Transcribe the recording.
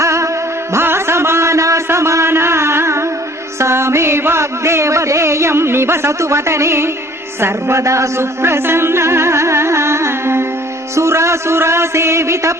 భాసమానా సమానా సా మే వాగ్దేవదేయం నివసతు వదనే సర్వదా సుప్రసన్నా. సురాసురా సేవిత.